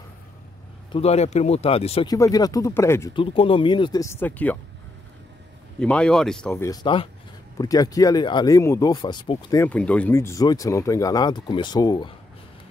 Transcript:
Tudo área permutada. Isso aqui vai virar tudo prédio, tudo condomínios desses aqui, ó. E maiores, talvez, tá? Porque aqui a lei mudou faz pouco tempo, em 2018, se eu não estou enganado, começou.